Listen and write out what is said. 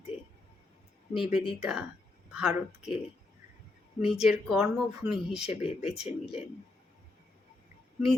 নিবেদিতা ভারতকে নিজের কর্মভূমি হিসেবে বেছে নিলেন।